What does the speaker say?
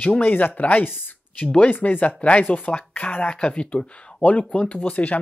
De um mês atrás, de 2 meses atrás, eu vou falar: caraca, Vitor, olha o quanto você já